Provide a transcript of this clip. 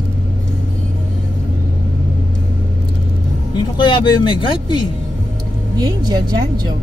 Ninu kayabe yu megaypi? Di Angel, Janjo.